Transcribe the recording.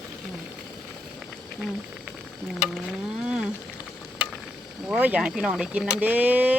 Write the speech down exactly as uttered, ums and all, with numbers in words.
อืม อืม อืม โอ้ยอยากให้พี่น้องได้กินน้ำเด้